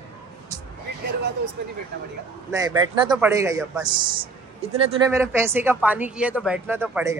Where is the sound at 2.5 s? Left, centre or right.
Centre.